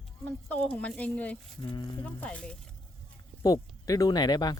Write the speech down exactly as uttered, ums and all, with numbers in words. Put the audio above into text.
มันโตของมันเองเลย อืม ไม่ต้องใส่เลย ปลูกฤดูไหนได้บ้าง